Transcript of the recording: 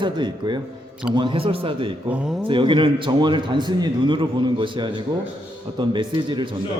있고요. 정원 해설사도 있고, 그래서 여기는 정원을 단순히 눈으로 보는 것이 아니고 어떤 메시지를 전달.